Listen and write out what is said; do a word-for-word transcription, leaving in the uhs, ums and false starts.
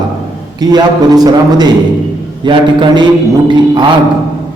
की या परिसरामध्ये या ठिकाणी मोठी आग.